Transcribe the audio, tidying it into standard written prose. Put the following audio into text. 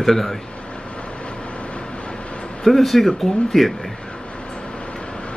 在哪里？真的是一个光点哎。